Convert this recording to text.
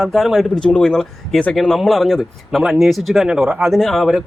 ബലാത്കാരമായിട്ട് പിടിച്ചുകൊണ്ട് പോയി എന്നുള്ള കേസൊക്കെയാണ് നമ്മൾ അറിഞ്ഞത്. നമ്മൾ അന്വേഷിച്ചിട്ട് തന്നെയാണ് പറയുക. അതിന് അവരെ